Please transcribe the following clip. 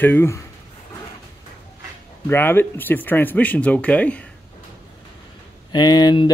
To drive it and see if the transmission's okay. And